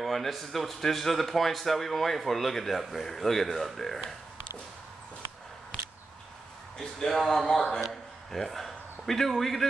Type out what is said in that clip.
This is the points that we've been waiting for. Look at that, baby. Look at it up there. It's dead on our mark, damn it. Yeah. We can do.